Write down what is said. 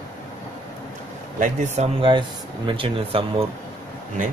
Like this, some guys mentioned in some more name.